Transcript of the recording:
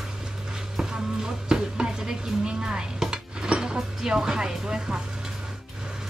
ทำรสจืดให้จะได้กินง่ายๆ แล้วก็เจียวไข่ด้วยค่ะ